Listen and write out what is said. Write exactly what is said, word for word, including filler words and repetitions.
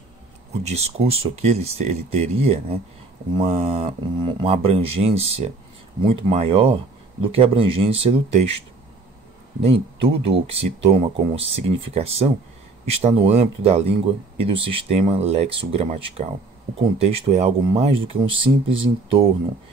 O discurso aqui ele, ele teria, né, uma, uma, uma abrangência muito maior do que a abrangência do texto. Nem tudo o que se toma como significação está no âmbito da língua e do sistema léxico-gramatical. O contexto é algo mais do que um simples entorno.